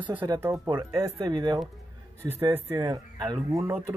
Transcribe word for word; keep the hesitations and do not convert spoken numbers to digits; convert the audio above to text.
Eso sería todo por este video. Si ustedes tienen algún otro